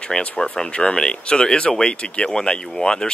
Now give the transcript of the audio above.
Transport from Germany. So there is a wait to get one that you want. There's